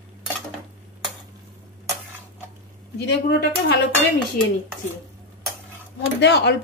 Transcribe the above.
জিরে গুঁড়োটাকে ভালো করে মিশিয়ে নিচ্ছি। মধ্যে অল্প।